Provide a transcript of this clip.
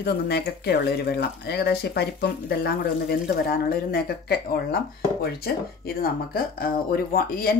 ഇതൊന്ന് നെകക്കെയുള്ള ഒരു വെള്ളം, ഏകദേശം ഈ പരിപ്പും ഇതെല്ലാം കൂടെ ഒന്ന് വെന്ത് വരാനുള്ള ഒരു നെകക്കെ വെള്ളം ഒഴിച്ച് ഇത് നമുക്ക് ഒരു ഈ